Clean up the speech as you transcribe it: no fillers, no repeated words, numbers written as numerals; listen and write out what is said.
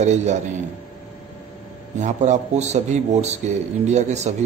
करे जा रहे हैं। यहाँ पर आपको सभी बोर्ड्स के, इंडिया के सभी।